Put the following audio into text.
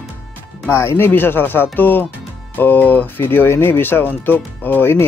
Nah, ini bisa salah satu video ini bisa untuk ini.